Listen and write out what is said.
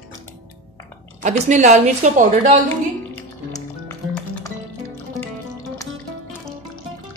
अब इसमें लाल मिर्च का पाउडर डाल दूंगी।